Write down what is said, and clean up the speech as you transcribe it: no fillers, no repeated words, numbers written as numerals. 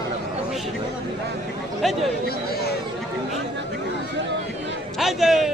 এই যে।